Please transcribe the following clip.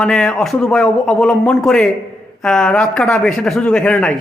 মানে অসৎ উপায় অবলম্বন করে রাত কাটাবে, সেটা সুযোগ এখানে নাই।